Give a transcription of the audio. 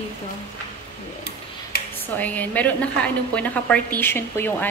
Dito. Ayan. So, ayan. Meron, naka-partition po yung